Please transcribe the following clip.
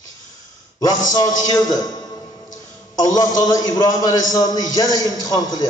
Vaqt soati keldi. Alloh taolo Ibrohim alayhissalomni yana imtihon qilyapti.